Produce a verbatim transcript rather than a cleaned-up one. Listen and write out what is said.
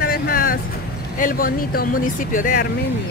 Una vez más, el bonito municipio de Armenia.